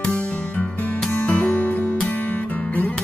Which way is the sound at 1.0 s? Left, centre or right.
Left.